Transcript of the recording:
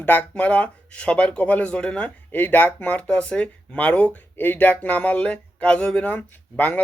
ডাক মারা সবার কপালে জোড়ে না, এই ডাক মারতে আছে, মারুক, এই ডাক না মারলে কাজ হবে না। বাংলা।